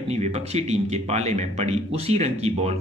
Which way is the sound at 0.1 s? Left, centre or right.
Centre.